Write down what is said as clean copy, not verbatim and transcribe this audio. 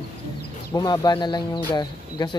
Bumaba na lang yung gasolina.